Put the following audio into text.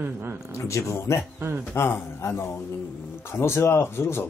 自分をね、うん、可能性はそれこそ。